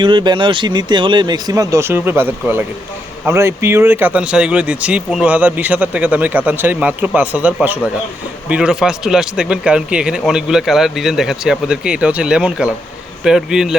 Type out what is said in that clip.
পিওরের বেনারসি নিতে হলে ম্যাক্সিমাম 10-এর উপরে বাজেট করা লাগে। আমরা এই পিওরের কাতান শাড়িগুলো দিচ্ছি 15,000 20,000 টাকা দামের কাতান শাড়ি মাত্র 5,500 টাকা। ভিডিওটা ফার্স্ট টু লাস্টে দেখবেন, কারণ কি এখানে অনেকগুলো কালার ডিজাইন দেখাচ্ছি আপনাদেরকে। এটা হচ্ছে lemon colour, parrot green.